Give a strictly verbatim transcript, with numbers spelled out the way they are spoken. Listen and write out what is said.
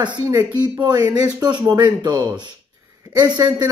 Sin equipo en estos momentos. Es entrenador.